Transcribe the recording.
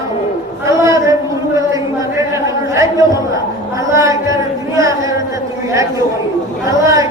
আল্লাহ, যে বুজুর্গের লাগি মাদ্রাসা খানোর সাহায্য করলা, আল্লাহ, এটার দুনিয়া আখিরাতে তুমি সাহায্য করো আল্লাহ।